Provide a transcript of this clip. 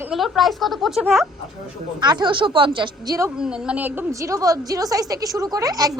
এগুলোর প্রাইস কত পড়ছে ভাইয়া? 1850। জিরো মানে একদম zero zero size থেকে শুরু করে এক।